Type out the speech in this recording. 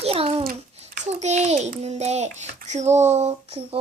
속에 있는데 그거.